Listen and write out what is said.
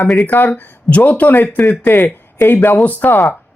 আমেরিকার যৌথ নেতৃত্বে এই ব্যবস্থা।